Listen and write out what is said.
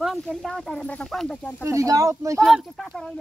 कौन के रिगावत है हमरा के? कौन बेचैन कर? रिगावत नहीं। कौन के का करैले?